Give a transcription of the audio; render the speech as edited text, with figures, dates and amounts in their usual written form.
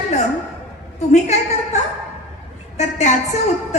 तुम्ही काय करता? तर त्याचं उत्तर.